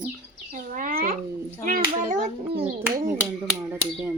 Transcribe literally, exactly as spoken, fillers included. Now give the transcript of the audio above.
So ಇವತ್ತು ಇದೊಂದು ಮಾಡೋದಿದೆ.